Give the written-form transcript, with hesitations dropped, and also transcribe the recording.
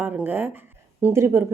பாருங்கள், முந்திரி பருப்பு.